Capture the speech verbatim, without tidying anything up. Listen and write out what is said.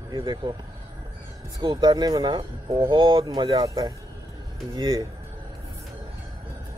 ये देखो, इसको उतारने में ना बहुत मजा आता है। ये।